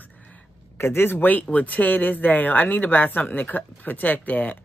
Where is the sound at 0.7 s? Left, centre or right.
Left.